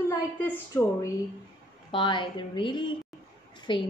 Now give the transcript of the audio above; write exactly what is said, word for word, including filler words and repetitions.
Like this story by the really famous.